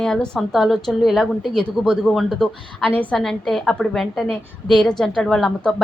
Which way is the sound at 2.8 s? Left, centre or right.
Centre.